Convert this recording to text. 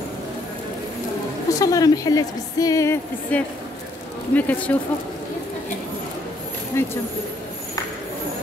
ما شاء الله راه محلات بزاف بزاف كما كتشوفوا هانتم.